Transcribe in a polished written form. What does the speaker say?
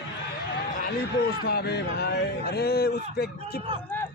खाली पोस्ट था बे भाई। अरे उस पे चिप।